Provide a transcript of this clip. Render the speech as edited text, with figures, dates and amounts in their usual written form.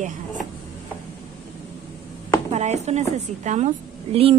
Para esto necesitamos limpiar.